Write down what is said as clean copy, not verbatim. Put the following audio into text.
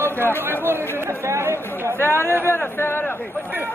سیاره بره سیاره.